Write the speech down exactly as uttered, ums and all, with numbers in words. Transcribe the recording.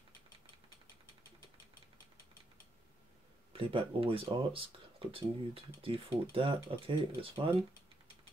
Playback always ask. Continued default that. Okay, that's fine.